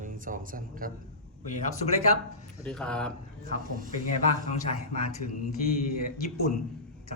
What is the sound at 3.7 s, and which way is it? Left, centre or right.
Speech, right.